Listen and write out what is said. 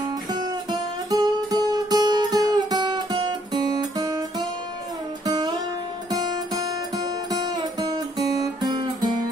(no speech)